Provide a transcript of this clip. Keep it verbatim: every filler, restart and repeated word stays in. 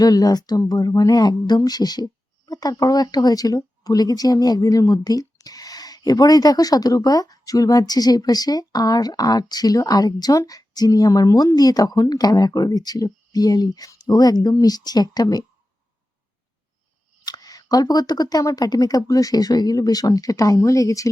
Last নম্বর, মানে একদম শেষে। তারপরেও একটা হয়েছিল, ভুলে গেছি আমি একদিনের মধ্যেই। এরপরেই দেখো শতরূপা চুল বাঁধছে সেই পাশে, আর আর ছিল আরেকজন যিনি আমার মন দিয়ে তখন ক্যামেরা করে দিচ্ছিল, পিয়ালি। ও একদম মিষ্টি একটা মেয়ে। গল্প করতে করতে আমার পার্টি মেকআপগুলো শেষ হয়ে গেলো, বেশ অনেকটা টাইমও লেগেছিল।